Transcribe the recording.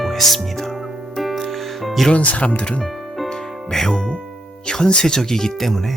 했습니다. 이런 사람들은 매우 현세적이기 때문에.